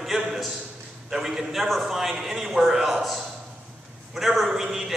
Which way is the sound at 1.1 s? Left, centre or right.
Centre.